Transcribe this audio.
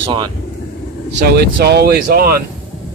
On. So it's always on.